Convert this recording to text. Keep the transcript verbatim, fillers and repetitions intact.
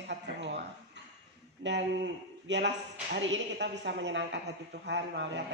Sehat semua. Dan biarlah hari ini kita bisa menyenangkan hati Tuhan melalui apa.